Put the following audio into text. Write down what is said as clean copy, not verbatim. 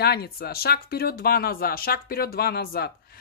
Тянется. Шаг вперед, два назад, шаг вперед, два назад.